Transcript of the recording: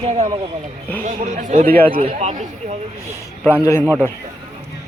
এদিকে আছে প্রাঞ্জল হিন্দ মোটর।